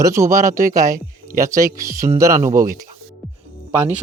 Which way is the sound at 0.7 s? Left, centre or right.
Centre.